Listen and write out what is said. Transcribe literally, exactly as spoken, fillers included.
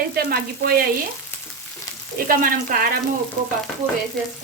అయితే మగ్గిపోయాయి. ఇక మనం కారము, ఉప్పు, పసుపు వేసేసుకుందాం.